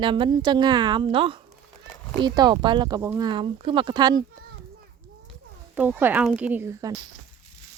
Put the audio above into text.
นะมันจะงามเนาะ ปีต่อไปแล้วก็บ่งาม คือหมากกะทัน โตข่อยเอากินนี่คือกัน